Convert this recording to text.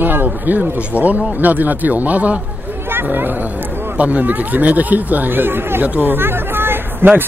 Άλλο παιχνίδι με το Σβορώνο, μια δυνατή ομάδα. Πάμε με κεκτημένη ταχύτητα για το. Εντάξει.